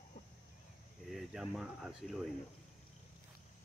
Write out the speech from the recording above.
Que se llama Asilo Indio.